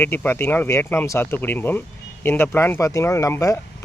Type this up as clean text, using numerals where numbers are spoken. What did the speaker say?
Variety பார்த்தீங்கன்னா Vietnam சாத்துக்குடிம்போம். இந்த plant பார்த்தீங்கன்னா நம்ம